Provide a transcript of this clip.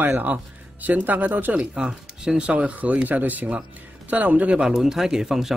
了啊，先大概到这里啊，先稍微合一下就行了。再来，我们就可以把轮胎给放上。